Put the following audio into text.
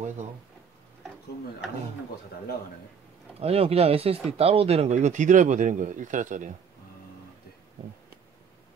해서. 그러면 안에 있는 거 다 날라가나요? 아니요, 그냥 SSD 따로 되는 거. 이거 D 드라이버 되는 거예요. 1테라짜리. 아, 네.